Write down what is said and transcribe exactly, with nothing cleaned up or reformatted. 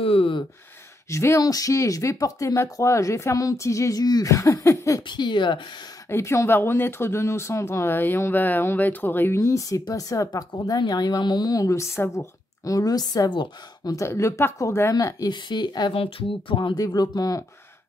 Euh, je vais en chier, je vais porter ma croix, je vais faire mon petit Jésus. Et puis, euh, et puis on va renaître de nos cendres et on va, on va être réunis. C'est pas ça, parcours d'âme, il arrive un moment où on le savoure. On le savoure. On le parcours d'âme est fait avant tout pour un développement.